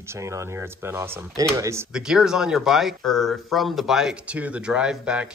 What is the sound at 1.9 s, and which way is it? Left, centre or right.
Speech, centre.